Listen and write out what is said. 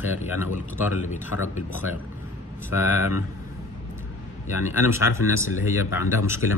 يعني أو القطار اللي بيتحرك بالبخار. ف يعني أنا مش عارف الناس اللي هي بقى عندها مشكلة.